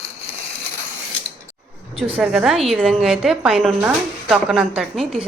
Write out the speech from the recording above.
చూసారు కదా, ఈ విధంగా అయితే పైన ఉన్న తొక్కనంతటిని.